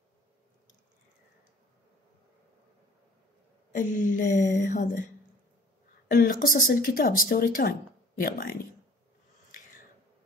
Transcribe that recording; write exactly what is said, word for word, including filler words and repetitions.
هذا القصص الكتاب story time. يلا يعني.